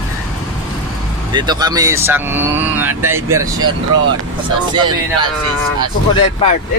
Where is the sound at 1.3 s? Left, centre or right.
Centre.